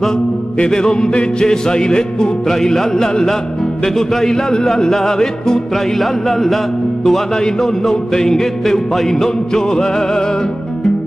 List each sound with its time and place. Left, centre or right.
0.6 s music: centre
5.9 s a man's voice: centre
7.1 s music: centre